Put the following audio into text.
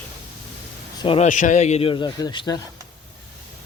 Sonra aşağıya geliyoruz arkadaşlar.